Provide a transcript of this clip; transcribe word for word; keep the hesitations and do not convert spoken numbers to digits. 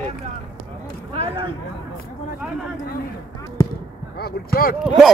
हाँ, good shot.